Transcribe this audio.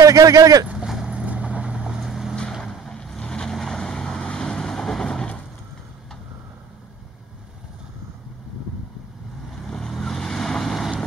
Get it, get it, get it, get it.